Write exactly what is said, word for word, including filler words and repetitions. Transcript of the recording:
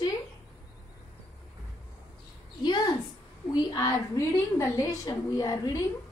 Yes, we are reading the lesson. We are reading.